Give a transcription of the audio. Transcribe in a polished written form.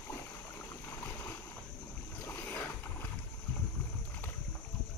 (no speech)